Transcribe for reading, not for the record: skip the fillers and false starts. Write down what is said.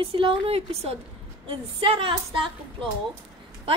Găsit la un nou episod. În seara asta cu plouă.